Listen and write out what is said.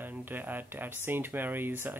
And at St. Mary's.